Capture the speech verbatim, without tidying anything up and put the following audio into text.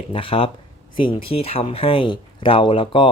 นะครับ สิ่งที่ทำให้เราแล้วก็